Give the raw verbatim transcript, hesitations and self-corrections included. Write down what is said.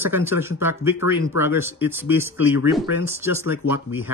Second selection pack, Victory in Progress. It's basically reprints, just like what we have.